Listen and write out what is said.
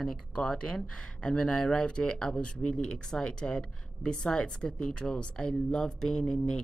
Garden, and when I arrived here, I was really excited. Besides cathedrals, I love being in nature.